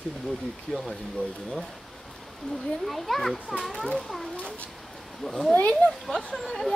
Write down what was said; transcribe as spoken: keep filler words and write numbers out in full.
Wo die Chiara hin wollte, ne? Wohin? Wohin?